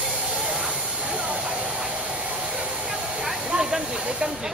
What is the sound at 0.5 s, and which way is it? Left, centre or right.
Train, right.